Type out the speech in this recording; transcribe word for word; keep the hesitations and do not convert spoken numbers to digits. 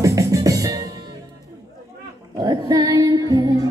O tayang.